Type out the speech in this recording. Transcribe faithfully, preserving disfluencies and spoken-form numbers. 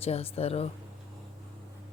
చేస్తారు.